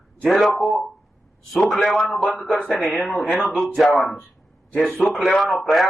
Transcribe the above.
જે લોકો સુખ લેવાનું બંધ કરશે ને એનું દુઃખ જવાનું છે. જે સુખ લેવાનો પ્રયાસ.